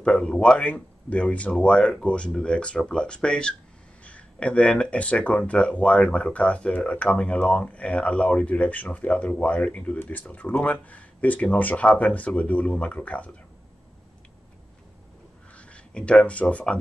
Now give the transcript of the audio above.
Parallel wiring, the original wire goes into the extra plaque space, and then a second wired microcatheter coming along and allow redirection of the other wire into the distal true lumen. This can also happen through a dual lumen microcatheter. In terms of